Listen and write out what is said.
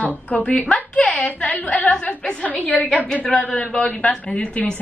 Coprire. Ma che è? È la sorpresa migliore che abbia trovato nell'uovo di Pasqua negli ultimi 6.